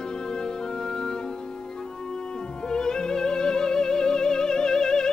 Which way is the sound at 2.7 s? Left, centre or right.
Centre.